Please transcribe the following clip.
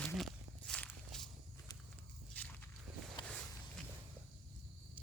เนาะ